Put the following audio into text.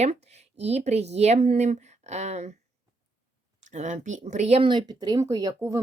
І приємною підтримкою, яку ви